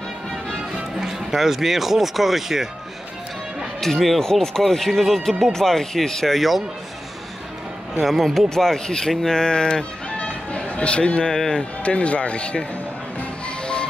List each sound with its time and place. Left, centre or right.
0.9 s speech: centre
3.8 s speech: centre
8.0 s speech: centre
8.5 s speech: centre
10.1 s music: left
11.2 s speech: centre
11.8 s speech: left